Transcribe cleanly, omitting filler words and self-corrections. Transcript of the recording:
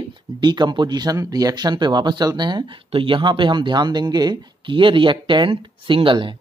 Decomposition reaction पे वापस चलते हैं। तो यहाँ पे हम ध्यान देंगे कि ये रिएक्टेंट सिंगल है।